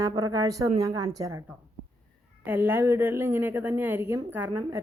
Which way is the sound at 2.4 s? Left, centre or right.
Centre.